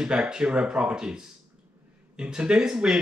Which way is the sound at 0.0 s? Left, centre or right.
Centre.